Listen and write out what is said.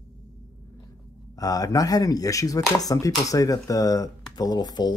I've not had any issues with this. Some people say that the little fold